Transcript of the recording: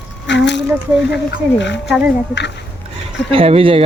আমগুলো সেই ধরেছে রে, কাদের কাছে? হেভি জায়গা।